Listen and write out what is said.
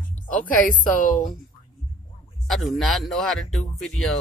Okay, so I do not know how to do video.